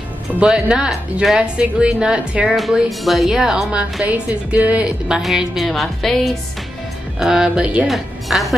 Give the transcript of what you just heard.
But not drastically, not terribly. But yeah, on my face is good. My hair's been in my face. But yeah, I